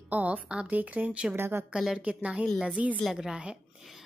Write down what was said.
Of. आप देख रहे हैं चिवड़ा का कलर कितना ही लजीज लग रहा है।